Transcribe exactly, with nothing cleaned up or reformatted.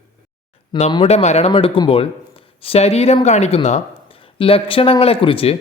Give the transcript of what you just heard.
നമ്മുടെ മരണമെടുക്കുമ്പോൾ ശരീരം കാണിക്കുന്ന ലക്ഷണങ്ങളെക്കുറിച്ച്.